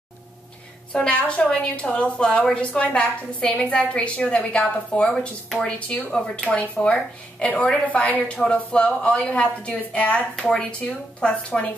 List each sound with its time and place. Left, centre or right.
0.9 s a woman's voice: centre
8.4 s speech: centre
8.7 s a woman's voice: left